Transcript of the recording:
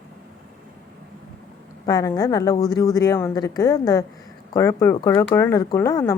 பாருங்கள், நல்லா உதிரி உதிரியாக வந்திருக்கு. அந்த குழ குழன்னு இருக்கும்ல, அந்த.